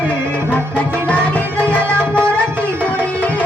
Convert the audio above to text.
भक्ताची गाडी ग याला मोराची जोडी.